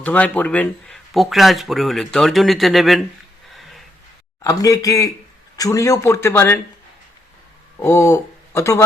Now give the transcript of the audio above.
মধ্যমায় পড়বেন, পোখরাজ পরে হলে তর্জনীতে নেবেন। আপনি একটি চুনিও পড়তে পারেন ও অথবা।